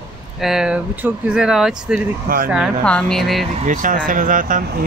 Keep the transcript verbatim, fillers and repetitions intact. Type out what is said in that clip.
Ee, bu çok güzel ağaçları dikmişler, Palmiyeler. Palmiyeleri dikmişler. Geçen sene zaten.